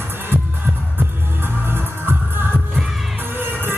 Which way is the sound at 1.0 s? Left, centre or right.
Right.